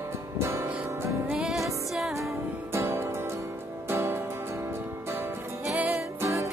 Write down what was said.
One last time. Never.